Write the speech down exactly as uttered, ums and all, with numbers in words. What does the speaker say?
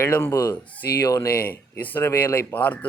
எழும்பு சீயோனே, இஸ்ரவேலை பார்த்து.